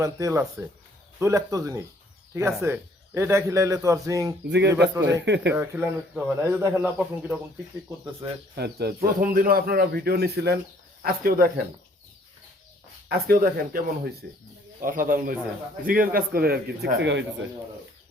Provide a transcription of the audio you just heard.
তেল আছে, তৈলাক্ত জিনিস, ঠিক আছে? এটা খিলাইলে তো আর জিঙ্ক জিঙ্কের কাজ করে। খিলানো হয় না। এই যে দেখেন না পশম কিরকম চিকচিক করতেছে। আচ্ছা আচ্ছা। প্রথম দিনও আপনারা ভিডিও নিছিলেন, আজকেও দেখেন, আজকেও দেখেন কেমন হয়েছে। অসাধারণ হয়েছে, জিঙ্কের কাজ করে আর কি, চিকচিকা হইতেছে।